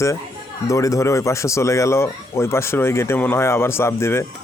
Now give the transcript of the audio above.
দড়ি ধরে ওই পাশে চলে গেল, ওই পাশের ওই গেটে মনে হয় আবার চাপ দিবে।